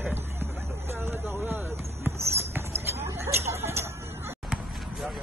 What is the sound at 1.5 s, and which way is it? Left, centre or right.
Basketball bounce, right.